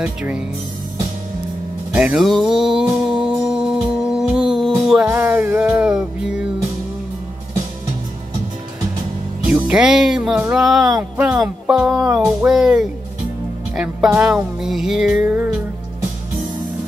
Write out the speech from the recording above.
Dream. And ooh, I love you. You came along from far away and found me here.